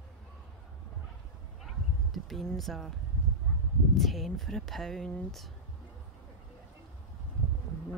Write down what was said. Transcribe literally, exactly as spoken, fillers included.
The beans are ten for a pound.